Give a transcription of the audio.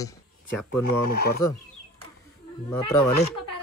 झ्याप्प नुहाउनु पर्छ, नत्र भने।